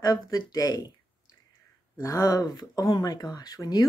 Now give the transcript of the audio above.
Of the day. Love. Oh my gosh. When you